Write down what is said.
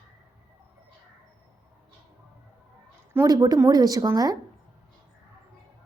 மூடி போட்டு மூடி வச்சுக்கோங்க.